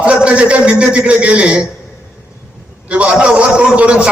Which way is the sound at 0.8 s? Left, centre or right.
Centre.